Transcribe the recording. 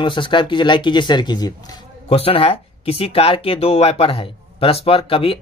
Subscribe कीजिए, like कीजिए, share कीजिए। क्वेश्चन है, किसी कार के दो वाइपर है, परस्पर कभी।